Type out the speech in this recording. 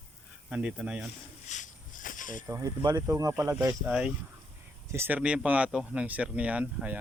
Andito na yon. So ito bali ito nga pala guys ay si Sernian pa nga to ng Sernian. Ayan.